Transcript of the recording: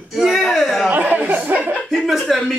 Yeah. He missed that meat.